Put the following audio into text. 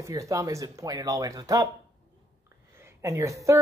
If your thumb isn't pointed all the way to the top. And your third